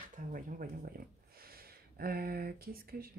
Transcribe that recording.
Voyons, voyons, voyons. Qu'est-ce que je